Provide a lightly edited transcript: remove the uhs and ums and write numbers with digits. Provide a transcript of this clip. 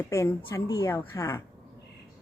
เป็นชั้นเดียวค่ะ